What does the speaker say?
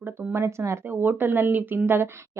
ಕೂಡ ತುಂಬಾ ಚೆನ್ನಾಗಿರುತ್ತೆ. ಹೋಟೆಲ್ನಲ್ಲಿ ನೀವು ತಿಂದಾಗ.